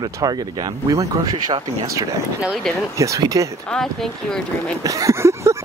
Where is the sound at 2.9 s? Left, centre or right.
Right.